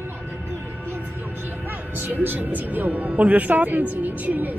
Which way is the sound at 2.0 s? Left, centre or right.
Right.